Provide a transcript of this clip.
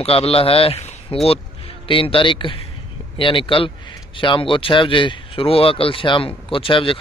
मुकाबला है वो 3 तारीख यानी कल शाम को 6 बजे शुरू हुआ, कल शाम को 6 बजे।